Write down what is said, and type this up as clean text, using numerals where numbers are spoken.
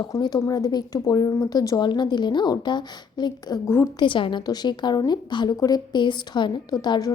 যখনই তোমরা দেবে একটু পরিমাণ মতো জল না দিলে না ওটা লাইক ঘুরতে চায় না, তো সেই কারণে ভালো করে পেস্ট হয় না। তো তার জন্য।